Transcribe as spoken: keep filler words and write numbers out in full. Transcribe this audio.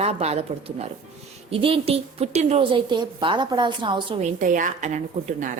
బాధపడుతున్నారు. ఇదేంటి, పుట్టినరోజు అయితే బాధపడాల్సిన అవసరం ఏంటయ్యా అని అనుకుంటున్నారా?